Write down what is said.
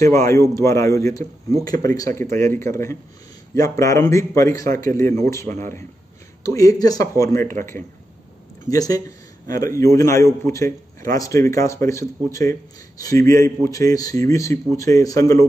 सेवा आयोग द्वारा आयोजित मुख्य परीक्षा की तैयारी कर रहे हैं या प्रारंभिक परीक्षा के लिए नोट्स बना रहे हैं, तो एक जैसा फॉर्मेट रखें। जैसे योजना आयोग पूछे, राष्ट्रीय विकास परिषद पूछे, सीबीआई पूछे, सीवीसी पूछे, संघ लोक।